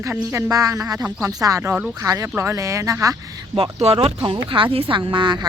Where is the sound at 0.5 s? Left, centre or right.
Right.